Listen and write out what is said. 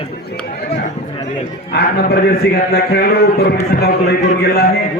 8 number Jersey घातला खेळाडू परभणी संघावर चढाई करून गेला आहे.